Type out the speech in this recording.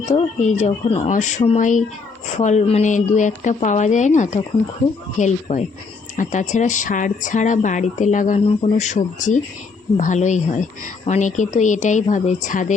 তো এই যখন অসময় ফল মানে দু একটা পাওয়া যায় না, তখন খুব হেল্প হয়। আর তাছাড়া সার ছাড়া বাড়িতে লাগানো কোনো সবজি ভালোই হয়। অনেকে তো এটাই ভাবে ছাদে।